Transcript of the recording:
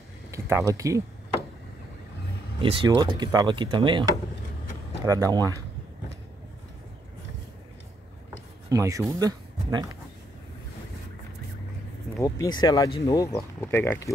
Que tava aqui. Esse outro que tava aqui também, ó. Para dar uma ajuda, né? Vou pincelar de novo, ó. Vou pegar aqui.